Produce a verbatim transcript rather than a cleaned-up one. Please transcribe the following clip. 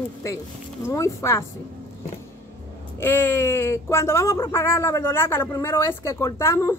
Muy fácil. Eh, cuando vamos a propagar la verdolaga, lo primero es que cortamos.